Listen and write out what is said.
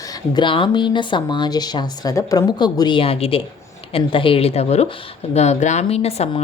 ಗ್ರಾಮೀಣ ಸಮಾಜಶಾಸ್ತ್ರದ ಪ್ರಮುಖ ಗುರಿಯಾಗಿದೆ ಅಂತ ಹೇಳಿದವರು ಗ್ರಾಮೀಣ.